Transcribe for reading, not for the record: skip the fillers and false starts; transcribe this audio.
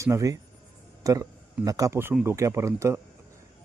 नव्हे तर नखापासून डोक्यापर्यंत.